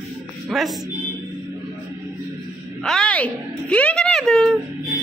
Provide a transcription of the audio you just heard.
बस। ओए, के करे तू?